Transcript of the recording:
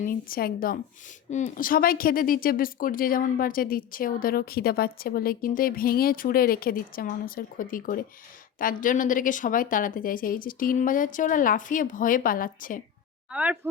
নিচ্ছে একদম। সবাই খেতে দিচ্ছে, বিস্কুট যে যেমন পারছে দিচ্ছে, ওদেরও খিদে পাচ্ছে বলে, কিন্তু এই ভেঙে চুড়ে রেখে দিচ্ছে মানুষের ক্ষতি করে। তার জন্য ওদেরকে সবাই তাড়াতে চাইছে। এই যে টিন বাজাচ্ছে, ওরা লাফিয়ে ভয়ে পালাচ্ছে। আবার।